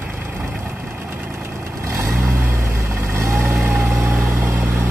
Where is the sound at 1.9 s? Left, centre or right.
Right.